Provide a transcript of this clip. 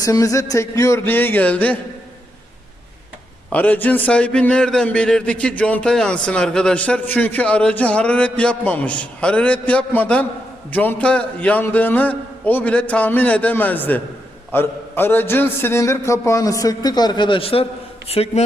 Sesimize tekliyor diye geldi. Aracın sahibi nereden belirdi ki conta yansın arkadaşlar? Çünkü aracı hararet yapmamış. Hararet yapmadan conta yandığını o bile tahmin edemezdi. Aracın silindir kapağını söktük arkadaşlar. Sökme.